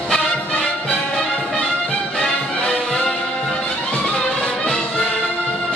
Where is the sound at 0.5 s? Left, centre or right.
Centre.